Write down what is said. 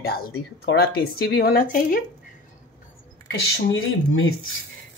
डाल दी हूँ, थोड़ा टेस्टी भी होना चाहिए। कश्मीरी मिर्च।